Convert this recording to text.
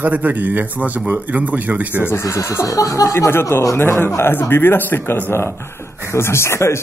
多行った時にね、その話もいろんなところに広めてきて。そうそうそうそうそう。今ちょっとね、あいつビビらしてっからさ、そうそう、司会。